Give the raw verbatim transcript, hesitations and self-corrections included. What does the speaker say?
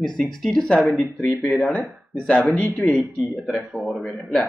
ഇനി sixty to seventy three പേരാണ്. ഇനി seventy two eighty എത്ര? ഫോർ പേരാണ് അല്ലേ?